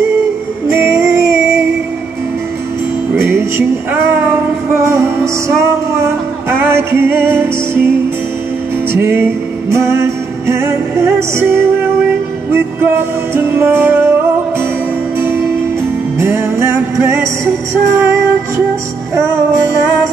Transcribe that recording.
Me reaching out for someone I can see. Take my hand and see where we go tomorrow. Then I pray sometime just.